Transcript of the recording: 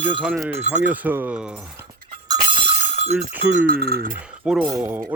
산을 향해서 일출 보러.